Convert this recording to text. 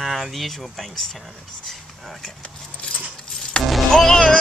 The usual Bankstown. Okay. Oh!